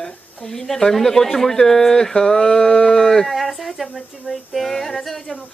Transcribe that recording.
こうみんなで。はい、みんなこっち向いて。はーい。ほら、さあちゃんもこっち向いて。ほら、さあちゃんも。